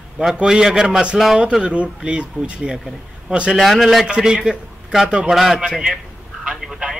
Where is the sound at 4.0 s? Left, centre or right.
Centre.